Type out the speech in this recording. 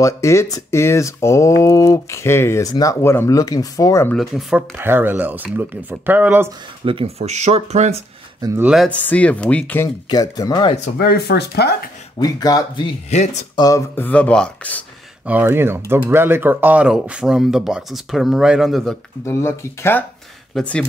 But it is okay. It's not what I'm looking for. I'm looking for parallels. I'm looking for parallels, looking for short prints, and let's see if we can get them. All right, so very first pack, we got the hit of the box, or, you know, the relic or auto from the box. Let's put them right under the lucky cat. Let's see if